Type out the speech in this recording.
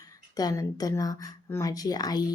त्यानंतर ना माझी आई.